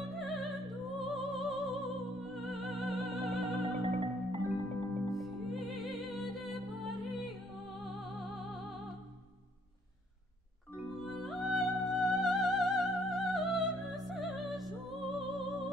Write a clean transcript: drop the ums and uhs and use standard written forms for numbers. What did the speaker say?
Fille de Paris.